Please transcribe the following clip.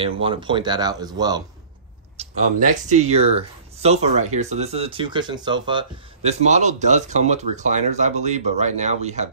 And want to point that out as well. Next to your sofa right here, so this is a two cushion sofa. This model does come with recliners, I believe, but right now we have